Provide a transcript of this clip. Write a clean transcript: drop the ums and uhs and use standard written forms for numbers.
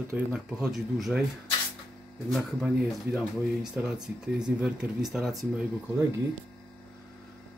To jednak pochodzi dłużej. Jednak chyba nie jest widać w mojej instalacji. To jest inwerter w instalacji mojego kolegi.